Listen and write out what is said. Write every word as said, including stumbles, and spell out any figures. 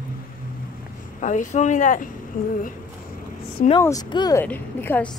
I'll be filming that. Ooh. Smells good because.